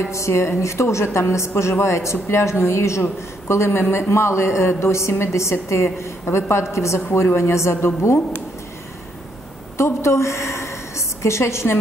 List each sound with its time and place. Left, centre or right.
0.1 s a woman's voice: left
9.8 s a woman's voice: left